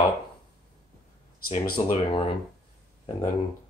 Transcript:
Same as the living room. And then